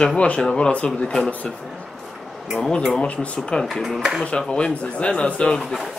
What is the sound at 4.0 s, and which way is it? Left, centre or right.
Speech, centre.